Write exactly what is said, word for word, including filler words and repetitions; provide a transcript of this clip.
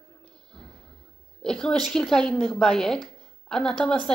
Jak również kilka innych bajek, a natomiast